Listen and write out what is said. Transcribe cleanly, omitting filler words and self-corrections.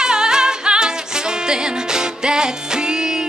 Something that feels.